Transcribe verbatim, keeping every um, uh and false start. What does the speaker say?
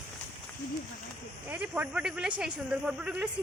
এই যে ভটভটিগুলো সেই সুন্দর ভটভটিগুলো।